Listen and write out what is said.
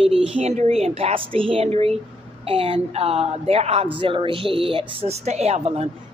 Lady Henry and Pastor Henry and their auxiliary head, Sister Evelyn.